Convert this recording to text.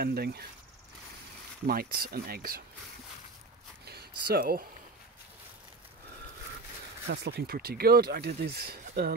Ending mites and eggs. So that's looking pretty good. I did these.